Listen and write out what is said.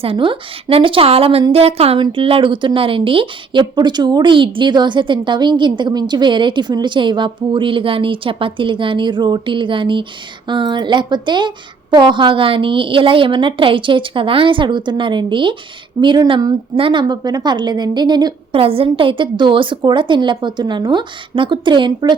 నన్ను చాలామంది ఆ కామెంట్లలో అడుగుతున్నారండి, ఎప్పుడు చూడు ఇడ్లీ దోశ తింటావు, ఇంక ఇంతకు మించి వేరే టిఫిన్లు చేయవా, పూరీలు కానీ చపాతీలు కానీ రోటీలు కానీ లేకపోతే పోహా కానీ ఇలా ఏమన్నా ట్రై చేయొచ్చు కదా అనేసి అడుగుతున్నారండి. మీరు నమ్మినా నమ్మకపోయినా పర్లేదండి, నేను ప్రజెంట్ అయితే దోశ కూడా తినలేకపోతున్నాను. నాకు త్రేన్పులు.